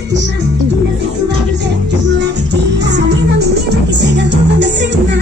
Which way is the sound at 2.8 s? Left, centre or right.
Right.